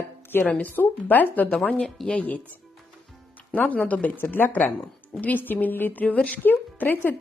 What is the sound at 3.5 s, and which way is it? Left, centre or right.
Speech, left.